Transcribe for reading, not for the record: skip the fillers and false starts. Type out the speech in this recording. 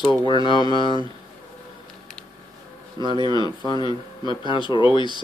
So worn out, man. Not even funny. My pants were always